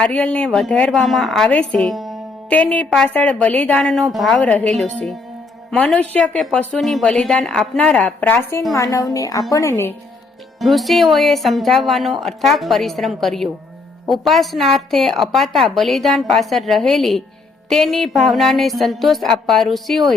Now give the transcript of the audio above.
નારિયેલને વધારવામાં આવે છે તેની પાછળ બલિદાનનો ભાવ રહેલો છે. મનુષ્ય કે પશુની બલિદાન આપનારા પ્રાચીન માનવને આપણને ઋષિઓએ સમજાવવાનો અથાગ પરિશ્રમ કર્યો. ઉપાસનાર્થે અપાતા બલિદાન પાછળ રહેલી તેની ભાવનાને સંતોષ આપવા ઋષિઓએ.